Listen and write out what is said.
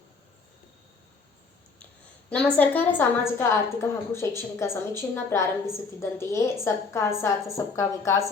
ನಮ್ಮ ಸರ್ಕಾರ ಸಾಮಾಜಿಕ, ಆರ್ಥಿಕ ಹಾಗೂ ಶೈಕ್ಷಣಿಕ ಸಮೀಕ್ಷೆಯನ್ನ ಪ್ರಾರಂಭಿಸುತ್ತಿದ್ದಂತೆಯೇ ಸಬ್ಕಾ ಸಾಥ್ ಸಬ್ಕಾ ವಿಕಾಸ್.